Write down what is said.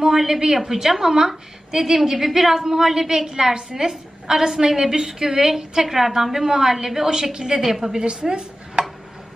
Muhallebi yapacağım ama dediğim gibi biraz muhallebi eklersiniz. Arasına yine bisküvi, tekrardan bir muhallebi, o şekilde de yapabilirsiniz.